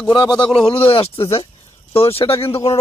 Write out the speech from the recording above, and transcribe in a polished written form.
গোড়ার পাতাগুলো হলুদ হয়ে আসতেছে, তো সেটা কিন্তু কোনো।